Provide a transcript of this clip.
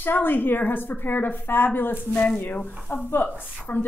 Shelley here has prepared a fabulous menu of books from